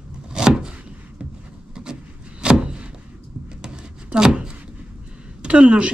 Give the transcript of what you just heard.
Tam. To nasz.